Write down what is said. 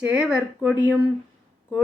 சேவற்கொடியும்.